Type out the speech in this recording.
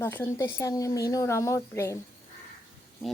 বসন্তের সঙ্গে মিনুর অমর প্রেম।